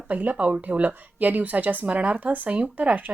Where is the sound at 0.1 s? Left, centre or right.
Right.